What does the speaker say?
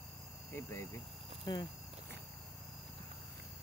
Hey, baby.